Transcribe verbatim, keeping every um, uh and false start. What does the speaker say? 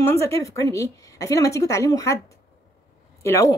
المنظر كده بيفكرني بايه؟ عارفين لما تيجوا تعلموا حد العوم.